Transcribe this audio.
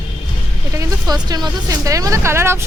এটা কিন্তু ফার্স্টের মতো সেম কালার, এর মধ্যে কালার অপশন।